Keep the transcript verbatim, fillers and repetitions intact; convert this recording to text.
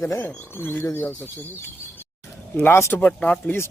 ఈ వీడియో తీయాల్సి వచ్చింది. Last but not least.